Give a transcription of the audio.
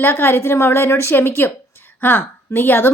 എല്ലാ കാര്യത്തിനും അവൾ എന്നോട് ക്ഷമിക്കും. ആ നീ അത്.